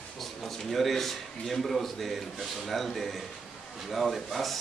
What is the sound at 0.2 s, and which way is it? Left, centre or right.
Speech, centre.